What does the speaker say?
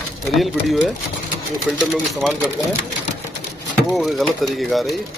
Real video है। जो filter लोग इस्तेमाल करते हैं वो गलत तरीके का रही।